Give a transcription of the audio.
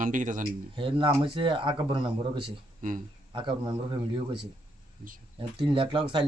নামটি কি জানেন? এর নাম হয়েছে আকাবর মেম্বারও কইছে, আকাবর মেম্বার ফ্যামিলিও কইছে। 3 লাখ লাখ 4।